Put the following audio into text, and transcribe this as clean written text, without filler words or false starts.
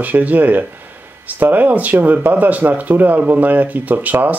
się dzieje. Starając się wybadać, na który albo na jaki to czas.